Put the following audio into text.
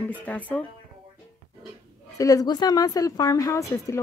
Un vistazo. Si les gusta más el farmhouse estilo